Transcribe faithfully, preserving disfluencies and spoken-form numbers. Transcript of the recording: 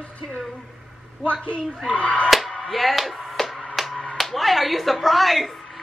To Joaquin Phoenix. Yes. Why are you surprised?